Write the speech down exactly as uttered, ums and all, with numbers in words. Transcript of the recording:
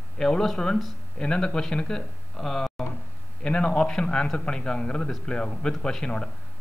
எவ்வளோ ஸ்டூடெண்ட்ஸ் எந்தெந்த கொஷினுக்கு என்னென்ன ஆப்ஷன் ஆன்சர் பண்ணியிருக்காங்கிறது டிஸ்பிளே ஆகும் வித் கொஷினோட.